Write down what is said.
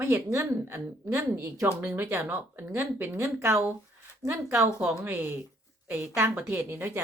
เฮ็ดเงินอันเงินอีกช่องหนึ่งเนาะจ้ะเนาะอันเงินเป็นเงินเก่าเงินเก่าของไอ้ต่างประเทศนี่เนาะจ้ะ